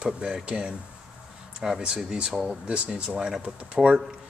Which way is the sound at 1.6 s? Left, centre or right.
Centre.